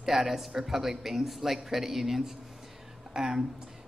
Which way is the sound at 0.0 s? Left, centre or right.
Centre.